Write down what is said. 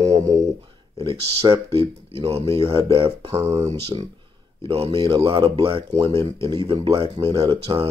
Normal and accepted, you know what I mean? You had to have perms and, you know what I mean? A lot of black women and even black men at a time.